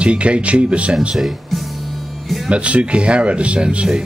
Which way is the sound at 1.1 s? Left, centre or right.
Centre.